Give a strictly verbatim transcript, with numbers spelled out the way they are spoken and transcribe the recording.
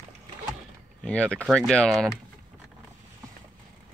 You got to crank down on them.